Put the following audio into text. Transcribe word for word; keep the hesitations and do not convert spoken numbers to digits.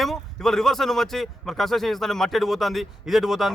మేము ఇవాళ రివర్స్ నువ్వు వచ్చి మరి కన్స్ట్రక్షన్ చేస్తాను, మట్టి ఎటు పోతుంది, ఇది ఎటు పోతుంది.